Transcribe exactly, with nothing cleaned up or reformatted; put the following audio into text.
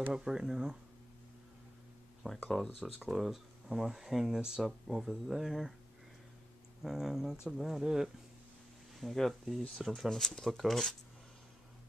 Up right now. My closet is closed. I'm gonna hang this up over there, and that's about it. I got these that I'm trying to hook up.